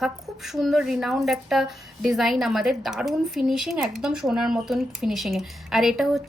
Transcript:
খুব সুন্দর রিনাউন্ড একটা ডিজাইন আমাদের, দারুণ ফিনিশিং, একদম সোনার মতন ফিনিশিংয়ে। আর এটা হচ্ছে।